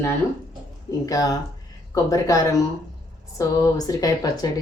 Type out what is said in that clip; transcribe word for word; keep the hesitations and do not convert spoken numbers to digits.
ఇంకా కొబ్బరి కారము, సో ఉసిరికాయ పచ్చడి.